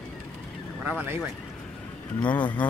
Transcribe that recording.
Grábala ahí, güey. No, no.